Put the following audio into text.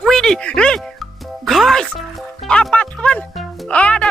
Widih, guys, apa teman? Ada.